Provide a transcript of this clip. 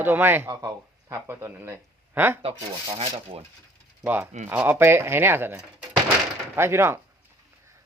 ตัวใหม่ เอาเขาทับไปตัวนั้นเลย ฮะ ตะปูเขาให้ตะปู บ่เอาไปให้แน่สัตว์นะไปพี่น้อง